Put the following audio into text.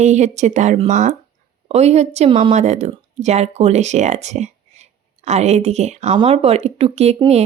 এই হচ্ছে তার মা, ওই হচ্ছে মামা দাদু যার কোলে সে আছে। আর এইদিকে আমার বর একটু কেক নিয়ে।